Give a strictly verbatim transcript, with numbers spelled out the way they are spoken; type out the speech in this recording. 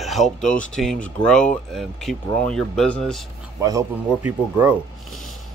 Help those teams grow and keep growing your business by helping more people grow.